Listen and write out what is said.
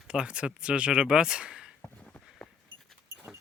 Так, це жеребець.